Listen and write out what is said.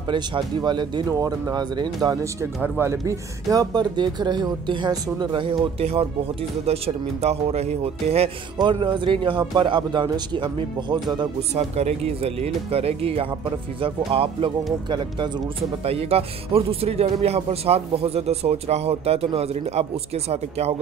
पर शादी वाले दिन। और नाज़रीन दानिश के घर वाले भी यहाँ पर देख रहे होते हैं, सुन रहे होते हैं और बहुत ही ज़्यादा शर्मिंदा हो रहे होते हैं। और नाज़रीन यहाँ पर अब दानिश की अम्मी बहुत ज़्यादा गुस्सा करेगी, जलील करेगी यहाँ पर फ़िज़ा को। आप लोगों को क्या लगता है ज़रूर से बताइएगा। और दूसरी जानिब यहाँ पर साद बहुत ज़्यादा सोच रहा होता है, तो नाज़रीन अब उसके साथ क्या होगा।